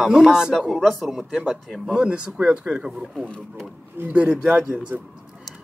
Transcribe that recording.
None se Manda ururaso rumutembatemba. None se ko yatwerekaga urukundo, bro, imbere byagenze gute?